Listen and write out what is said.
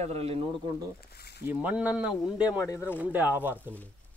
ಅದರಲ್ಲಿ ನೋಡಿಕೊಂಡು ಈ ಮಣ್ಣನ್ನು ಉಂಡೆ ಮಾಡಿದರೆ ಉಂಡೆ ಆಗಬಾರ್ದು ನಿಮಗೆ.